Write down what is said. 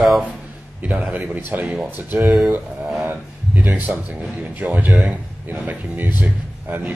You don't have anybody telling you what to do, and you're doing something that you enjoy doing, you know, making music, and you